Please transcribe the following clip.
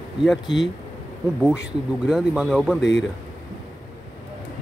E aqui um busto do grande Manuel Bandeira.